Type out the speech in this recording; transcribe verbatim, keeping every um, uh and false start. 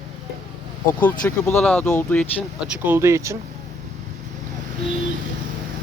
Okul çünkü buralarda olduğu için, açık olduğu için.